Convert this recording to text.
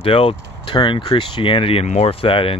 They'll turn Christianity and morph that